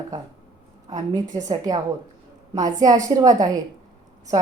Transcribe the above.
नका. आम्ही तिच्यासाठी आहोत. माझे आशीर्वाद आहेत.